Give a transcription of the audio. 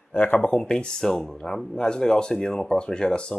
Acaba compensando, né? Mas o legal seria numa próxima geração.